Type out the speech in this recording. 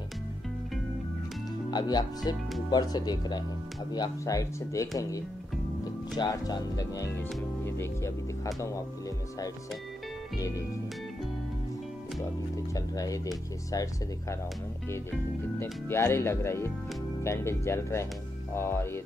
अभी आप सिर्फ ऊपर से देख रहे हैं, अभी आप साइड से देखेंगे तो चार चांद लग जाएंगे इसमें। ये देखिए, अभी दिखाता हूँ आपके लिए मैं साइड से। ये देखिए, तो अभी तो चल रहा है। ये देखिए साइड से दिखा रहा हूँ मैं। ये देखिए कितने प्यारे लग रहा है, ये कैंडल जल रहे हैं। और ये।